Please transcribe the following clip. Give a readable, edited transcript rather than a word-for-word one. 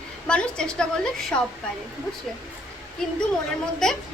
মানুষ চেষ্টা করলে সব পারে, বুঝলে? কিন্তু মনের মধ্যে।